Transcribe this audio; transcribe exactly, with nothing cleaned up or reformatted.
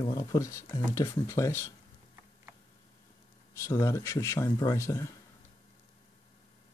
Well, I'll put it in a different place so that it should shine brighter.